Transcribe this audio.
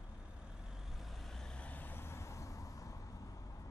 (no speech)